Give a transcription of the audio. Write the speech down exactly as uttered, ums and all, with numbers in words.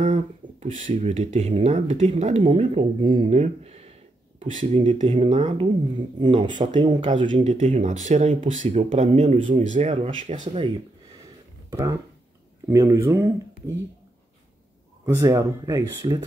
Possível determinado, determinado em momento algum, né? Possível indeterminado, não, só tem um caso de indeterminado. Será impossível para menos um e zero? Acho que é essa daí. Para menos um e zero. É isso, letra.